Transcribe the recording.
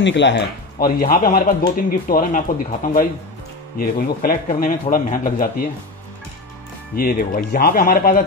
निकला है। और यहाँ पे हमारे पास 2-3 गिफ्ट और हैं, मैं आपको दिखाता हूँ गाइस। ये देखो, इनको कलेक्ट करने में थोड़ा मेहनत लग जाती है। ये देखो भाई, यहाँ पे हमारे पास है।